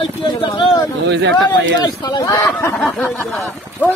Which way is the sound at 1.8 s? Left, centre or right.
Left.